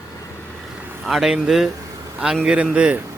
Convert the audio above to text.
அடைந்து அங்கிருந்து.